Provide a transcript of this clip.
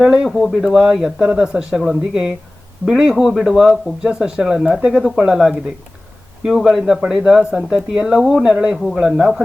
ನೇರಳೆ ಹೂ ಬಿಡುವ ಎತ್ತರದ ಸಸ್ಯಗಳೊಂದಿಗೆ ಬಿಳಿ ಹೂ ಬಿಡುವ ಕುಬ್ಜ ಸಸ್ಯಗಳನ್ನು ತೆಗೆದುಕೊಳ್ಳಲಾಗಿದೆ. ಇವುಗಳಿಂದ ಪಡೆದ ಸಂತತಿಯೆಲ್ಲವೂ ನೇರಳೆ ಹೂಗಳನ್ನು.